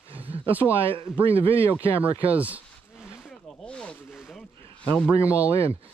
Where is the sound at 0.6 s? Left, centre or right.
Left.